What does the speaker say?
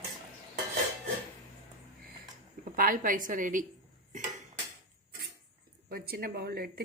இப்போ பால் பாயசம் ரெடி. ஒரு சின்ன பவுல் எடுத்து.